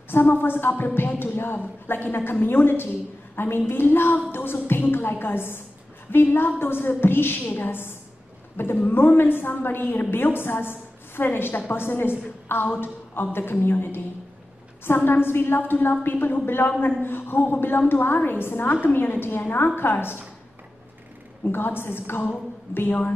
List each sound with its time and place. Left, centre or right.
0.1 s a woman's voice: left
15.0 s a woman's voice: left
21.5 s a woman's voice: left